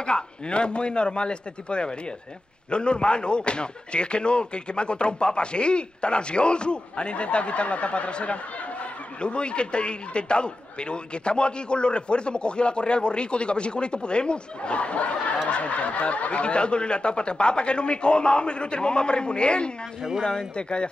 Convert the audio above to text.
Acá. No es muy normal este tipo de averías, ¿eh? No es normal, ¿no? No. Si es que no, que me ha encontrado un papa así, tan ansioso. ¿Han intentado quitar la tapa trasera? Lo hemos intentado, pero que estamos aquí con los refuerzos, hemos cogido la correa al borrico, digo, a ver si con esto podemos. Vamos a intentar. Voy quitándole la tapa a papa, que no me coma, hombre, que no tenemos más para reponer. Seguramente que haya